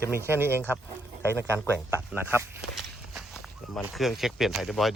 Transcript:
จะมีแค่นี้เองครับ ใช้ในการแกว่งตัดนะครับ น้ำมันเครื่องเช็คเปลี่ยนถ่ายเรียบร้อย